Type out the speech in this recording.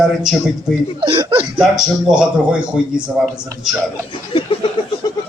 Чобітьми, и также много другой хуйни за вами замечали.